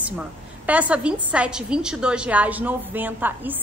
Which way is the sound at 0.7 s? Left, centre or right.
Centre.